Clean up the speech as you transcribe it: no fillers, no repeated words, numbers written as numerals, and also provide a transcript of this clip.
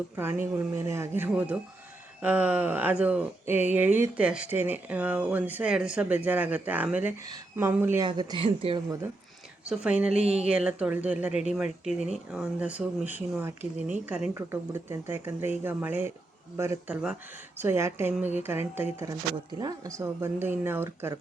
ಪ್ರಾಣಿಗಳ ಮೇಲೆ ಆಗಿರ್ಬೋದು, ಅದು ಎಳೆಯುತ್ತೆ ಅಷ್ಟೇ. ಒಂದು ದಿವಸ 2 ದಿವಸ ಬೇಜಾರಾಗುತ್ತೆ, ಆಮೇಲೆ ಮಾಮೂಲಿ ಆಗುತ್ತೆ ಅಂತ ಹೇಳ್ಬೋದು. ಸೊ ಫೈನಲಿ ಈಗ ಎಲ್ಲ ತೊಳೆದು ಎಲ್ಲ ರೆಡಿ ಮಾಡಿಟ್ಟಿದ್ದೀನಿ. ಒಂದು ಹಸುಗೆ ಮಿಷಿನು ಹಾಕಿದ್ದೀನಿ, ಕರೆಂಟ್ ಹೊರ್ಟೋಗ್ಬಿಡುತ್ತೆ ಅಂತ. ಯಾಕಂದರೆ ಈಗ ಮಳೆ ಬರುತ್ತಲ್ವ, ಸೊ ಯಾವ ಟೈಮಿಗೆ ಕರೆಂಟ್ ತೆಗಿತಾರಂತ ಗೊತ್ತಿಲ್ಲ. ಸೊ ಬಂದು ಇನ್ನು ಅವ್ರು.